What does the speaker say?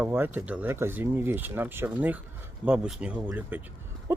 Ховайте далеко зимні вещи. Нам ще в них бабу снігову ліпить. От.